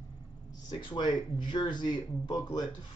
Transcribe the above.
Six-way jersey booklet.